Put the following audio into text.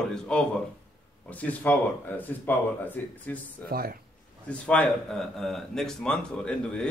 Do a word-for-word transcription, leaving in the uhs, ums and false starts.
Is over, or ceasefire, uh, ceasefire, uh, cease, uh, Fire. Ceasefire uh, uh, next month or end of the.